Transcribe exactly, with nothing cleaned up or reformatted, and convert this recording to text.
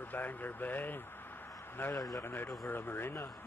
Bangor Bay. Now they're looking out over a marina.